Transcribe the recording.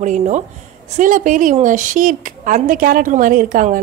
அப்படின்னும், சில பேர் இவங்க ஷீர்க் அந்த கேரக்டர் மாதிரி இருக்காங்க.